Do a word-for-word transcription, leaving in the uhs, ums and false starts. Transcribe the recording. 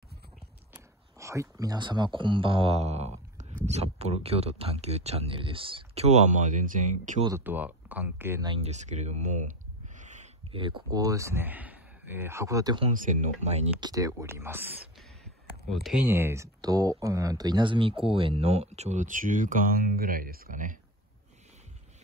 はい、皆様こんばんは。札幌郷土探求チャンネルです。今日はまあ全然郷土とは関係ないんですけれども、えー、ここですね、えー、函館本線の前に来ております。この手稲と、うんと稲積公園のちょうど中間ぐらいですかね。